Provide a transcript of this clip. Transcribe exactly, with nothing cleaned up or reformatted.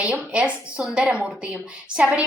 S സുന്ദരമൂർത്തിയും. Sabari.